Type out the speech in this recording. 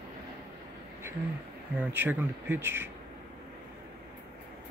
Okay, I'm gonna check on the pitch.